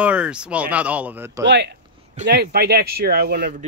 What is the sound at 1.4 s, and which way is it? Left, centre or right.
Speech, right.